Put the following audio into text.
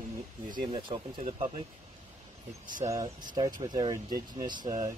Museum that's open to the public. It starts with our indigenous